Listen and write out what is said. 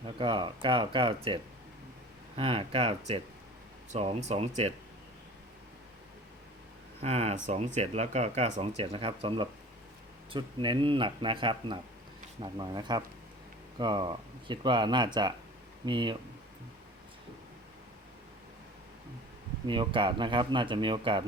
แล้วก็997 597 227 527 แล้วก็ 927 นะครับสำหรับ ชุดเน้นหนักนะครับ หนักหนักหน่อยนะครับ ก็คิดว่าน่าจะมี โอกาสนะครับ น่าจะมีโอกาส